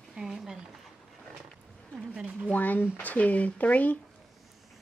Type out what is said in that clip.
All right, buddy. All right, buddy. 1, 2, 3.